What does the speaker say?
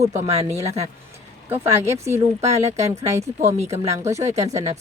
ดประมาณนี้ละค่ะ ก็ฝาก FC ลุงป้าและกันใครที่พอมีกำลังก็ช่วยกันสนับ